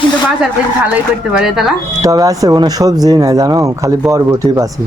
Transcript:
কিন্তু বাজার বেশ ভালোই করতে পারে তারা। তবে আছে কোনো সবজি নাই জানো, খালি বরবটি পাচ্ছি।